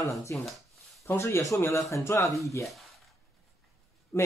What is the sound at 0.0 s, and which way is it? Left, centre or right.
Speech, left.